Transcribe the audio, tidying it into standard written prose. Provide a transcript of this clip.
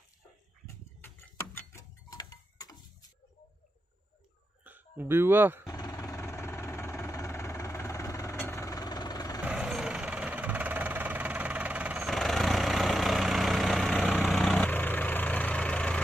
बिउवा।